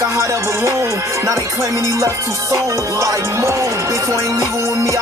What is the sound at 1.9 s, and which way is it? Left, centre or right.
Music, right.